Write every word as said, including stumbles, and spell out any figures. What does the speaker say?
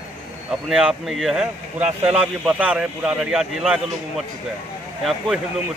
अपने आप में ये है पूरा सैलाब ये बता रहे हैं, पूरा अररिया जिला के लोग उमड़ चुके हैं। यहाँ कोई हिंदू।